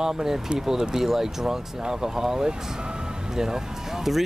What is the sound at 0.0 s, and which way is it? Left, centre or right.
Speech, centre.